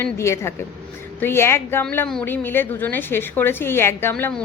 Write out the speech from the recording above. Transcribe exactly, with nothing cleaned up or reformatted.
দিয়ে থাকে। তো এই এক গামলা মুড়ি মিলে দুজনে শেষ করেছি। এই এক গামলা।